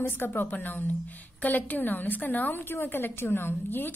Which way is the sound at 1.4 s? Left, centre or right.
Left.